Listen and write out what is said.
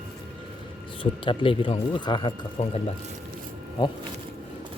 สุดจัดเลยพี่น้องโอ้ขาหักกับฟองกันบัด เอา